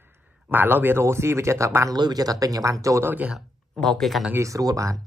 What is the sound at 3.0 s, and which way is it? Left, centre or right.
Speech, right.